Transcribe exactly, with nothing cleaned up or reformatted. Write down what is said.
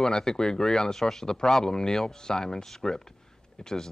And I think we agree on the source of the problem, Neil Simon's script. It is.